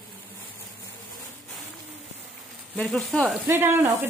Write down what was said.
বের করছো? প্লেট আনো না ওকে।